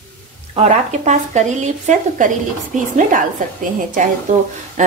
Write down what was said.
और आपके पास curry leaves है तो करी लीव्स भी इसमें डाल सकते हैं, चाहे तो